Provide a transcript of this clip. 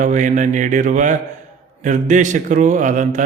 ನೀಡಿರುವ ನಿರ್ದೇಶಕರು ಆದಂಥ.